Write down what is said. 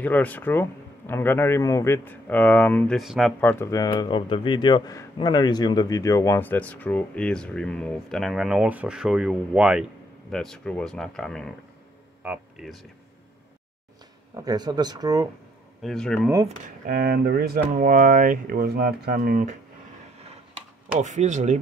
Particular screw, I'm gonna remove it. This is not part of the video. I'm gonna resume the video once that screw is removed, and I'm gonna also show you why that screw was not coming up easy. Okay, so the screw is removed, and the reason why it was not coming off easily,